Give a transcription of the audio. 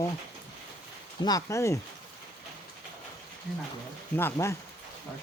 หนักนะนี่ ไม่หนักเหรอ หนักไหม